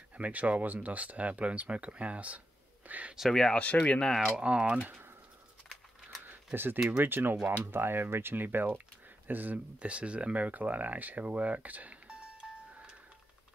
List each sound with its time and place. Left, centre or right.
0.2 s speech: right
3.3 s speech: centre
3.5 s speech: left
4.4 s speech: right
6.2 s a sound: right
7.0 s speech: right
9.8 s speech: right
12.4 s music: centre